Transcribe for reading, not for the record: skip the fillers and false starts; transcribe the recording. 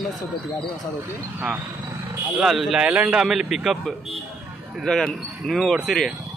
ಸತೈತಿ ಗಾಡಿ ಹೊಸದೈತಿ. ಹಾಂ, ಅಲ್ಲ, ಲೈಲ್ಯಾಂಡ್ ಆಮೇಲೆ ಪಿಕಪ್ ಇದು ನೀವು ಓಡಿಸಿರಿ.